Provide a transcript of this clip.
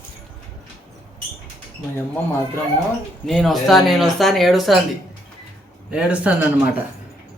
మా అమ్మ మాత్రము నేను వస్తా నేను వస్తా అని ఏడుస్తుంది, ఏడుస్తుంది అనమాట.